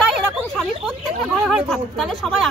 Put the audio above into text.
তাই এরকম স্বামী প্রত্যেকটা ঘরে ঘরে থাকুক, তাহলে সবাই।